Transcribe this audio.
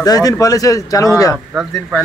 10 दिन पहले से चालू हो गया। 10 दिन पहले।